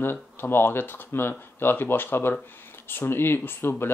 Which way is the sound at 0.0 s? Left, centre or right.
Left.